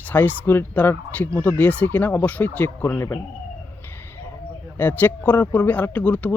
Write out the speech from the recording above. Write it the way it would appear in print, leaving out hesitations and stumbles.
সাইজগুলি তারা ঠিকমতো দিয়েছে কিনা অবশ্যই চেক করে নেবেন। চেক করার পূর্বে আরেকটি গুরুত্বপূর্ণ।